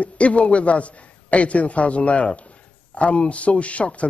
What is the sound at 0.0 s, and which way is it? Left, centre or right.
Speech, left.